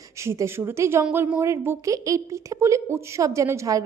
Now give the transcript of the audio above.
শীতের শুরুতেই জঙ্গলমহলের বুকে এই পিঠেপুলি উৎসব যেন।